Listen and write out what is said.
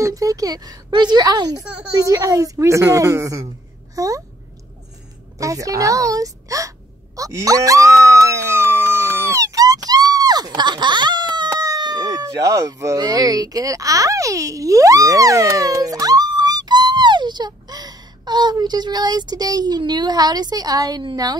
Pick it. Where's your eyes? Where's your eyes? Where's your eyes? Huh? That's your nose. Oh, yeah! Good job! Good job, buddy. Very good eye. Yes! Yeah. Oh my gosh! Oh, we just realized today he knew how to say I, and now